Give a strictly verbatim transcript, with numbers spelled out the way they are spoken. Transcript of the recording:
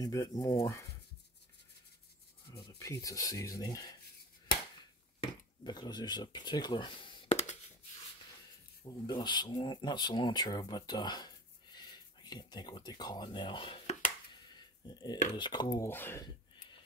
A bit more of the pizza seasoning because there's a particular little bit of cilantro, not cilantro, but uh, I can't think what they call it now. It is cool.